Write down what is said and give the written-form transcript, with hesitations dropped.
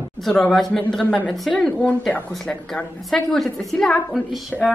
So, da war ich mittendrin beim Erzählen und der Akku ist leer gegangen. Sergi holt jetzt Esila ab und ich